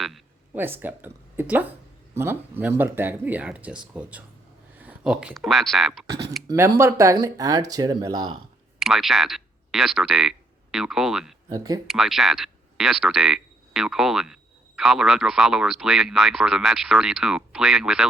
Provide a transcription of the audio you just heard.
Vice captain. ఇట్లా మనం member ట్యాగ్ని add చేసుకోవచ్చు. Okay. WhatsApp. Member ట్యాగ్ని add చేయడం ఎలా? My chat. Yesterday. U colon. Okay. My chat. Yesterday. U colon. Caller Udra followers playing 9 for the match 32. Playing with L.